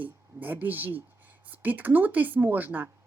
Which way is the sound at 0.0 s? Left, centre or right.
Right.